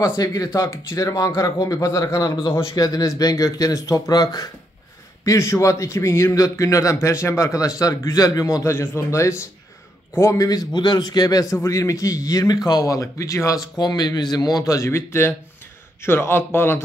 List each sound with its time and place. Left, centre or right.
0.1 s speech: left
0.5 s a man's voice: left
5.2 s a man's voice: left
7.5 s speech: left
8.7 s a man's voice: left
10.7 s a man's voice: left
11.5 s a man's voice: left
13.7 s a man's voice: left